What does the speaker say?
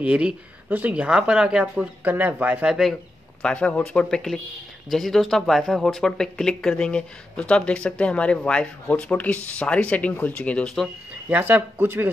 ये रही दोस्तों। यहाँ पर आके आपको करना है वाईफाई हॉटस्पॉट पे क्लिक। जैसे ही दोस्तों आप वाईफाई हॉटस्पॉट पे क्लिक कर देंगे दोस्तों, आप देख सकते हैं हमारे वाईफाई हॉटस्पॉट की सारी सेटिंग खुल चुकी है दोस्तों। यहाँ से आप कुछ भी कर